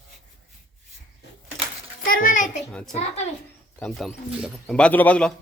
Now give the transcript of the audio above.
Sir, मला येते. हां, चल, थांब थांब, बाजूला बाजूला.